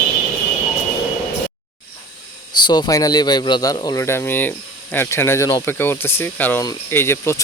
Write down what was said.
So finally ভাই brother, already আমি ট্রেনের জন্য অপেক্ষা করতেছি, কারণ এই যে প্রচুর।